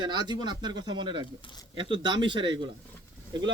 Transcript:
আজীবন আপনার কথা মনে রাখবে। এত দামি শাড়ি এগুলা। এগুলো।